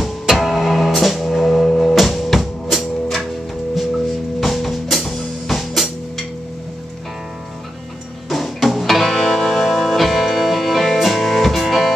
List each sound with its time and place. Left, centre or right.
0.4 s music: centre
4.4 s music: centre
8.3 s music: centre